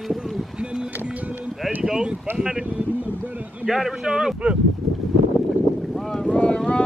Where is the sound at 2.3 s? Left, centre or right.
Centre.